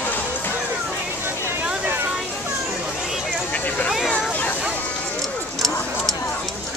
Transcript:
No, they're fine.